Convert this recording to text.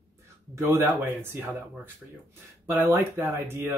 Go that way and see how that works for you. But I like that idea.